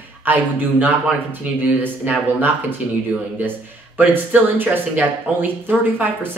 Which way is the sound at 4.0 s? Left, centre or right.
Right.